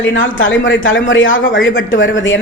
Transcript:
தலைமுறை தலைமுறையாக வழிபட்டு வருவது.